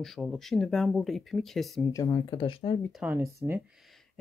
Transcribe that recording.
Olduk. Şimdi ben burada ipimi kesmeyeceğim arkadaşlar. Bir tanesini